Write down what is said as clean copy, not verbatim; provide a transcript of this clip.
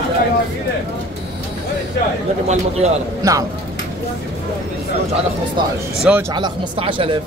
مال المطياره. نعم. زوج على 15. زوج على 15,000.